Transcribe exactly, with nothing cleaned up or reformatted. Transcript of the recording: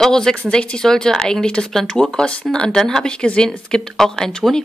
Euro sechsundsechzig sollte eigentlich das Plantur kosten. Und dann habe ich gesehen, es gibt auch ein Tonik.